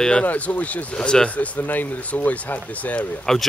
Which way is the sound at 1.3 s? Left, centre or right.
Left.